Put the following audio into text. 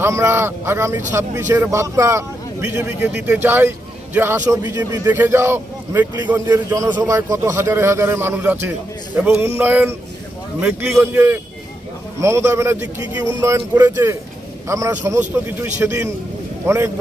আমরা আগামী 26-এর বার্তা বিজেপিকে দিতে চাই যে আসো বিজেপি দেখে যাও মেখলিগঞ্জের জনসভায় কত হাজারে হাজারে মানুষ আছে এবং উন্নয়ন মেখলিগঞ্জে মমতা ব্যানার্জি কি কি উন্নয়ন করেছে আমরা সমস্ত কিছুই সেদিন অনেক।